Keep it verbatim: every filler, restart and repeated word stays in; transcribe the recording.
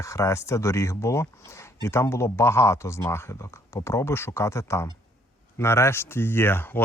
Перехрестя доріг було, і там було багато знахідок. Попробуй шукати там. Нарешті є.